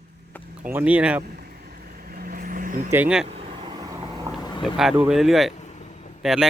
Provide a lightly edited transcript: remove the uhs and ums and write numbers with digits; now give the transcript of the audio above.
ของวันนี้นะครับ เจ๋งๆอ่ะ เดี๋ยวพาดูไปเรื่อยๆแดดแรง